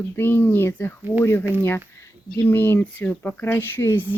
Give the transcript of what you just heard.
Судинні захворювання, деменцію, покращує.